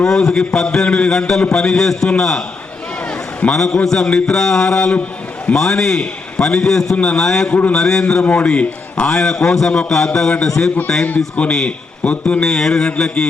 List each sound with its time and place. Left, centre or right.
0.0 s a man's voice: centre
3.1 s a sound: centre
3.8 s a man's voice: centre
6.9 s a man's voice: left
7.2 s a man's voice: centre
8.2 s a man's voice: left
9.0 s a man's voice: centre
11.5 s a man's voice: centre
12.5 s a man's voice: centre